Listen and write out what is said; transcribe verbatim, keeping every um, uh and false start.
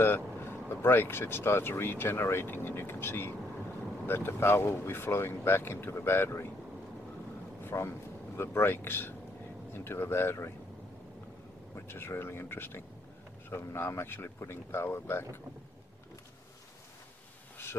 The, the brakes, it starts regenerating, and you can see that the power will be flowing back into the battery from the brakes into the battery, which is really interesting. So now I'm actually putting power back. So.